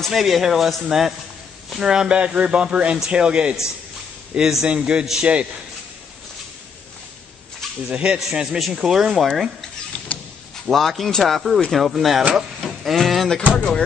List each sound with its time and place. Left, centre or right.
0.1 s a man's voice: centre
4.6 s speech: centre
7.9 s speech: centre
8.3 s speech: centre
10.1 s power windows: left
10.7 s a man's voice: centre
12.4 s sheep: centre
12.9 s a man's voice: centre
13.5 s speech: left